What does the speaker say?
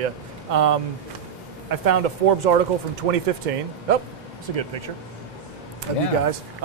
I found a Forbes article from 2015. Oh, that's a good picture of you guys.